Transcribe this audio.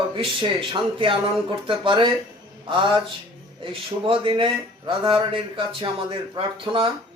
বিশ্বে শান্তি আনয়ন করতে পারে। আজ এই শুভ দিনে রাধারানীর কাছে আমাদের প্রার্থনা।